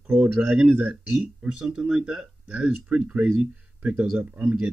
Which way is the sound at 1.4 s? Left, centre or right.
Centre.